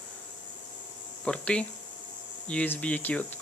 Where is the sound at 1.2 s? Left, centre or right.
Centre.